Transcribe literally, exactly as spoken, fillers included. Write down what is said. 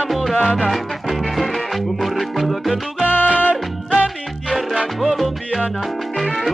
Enamorada, como recuerdo aquel lugar de mi tierra colombiana.